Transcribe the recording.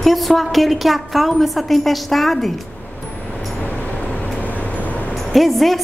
Eu sou aquele que acalma essa tempestade. Exerça